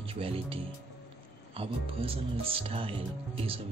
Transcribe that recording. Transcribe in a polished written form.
Individuality. Our personal style is a